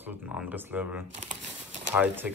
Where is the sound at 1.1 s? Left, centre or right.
Right.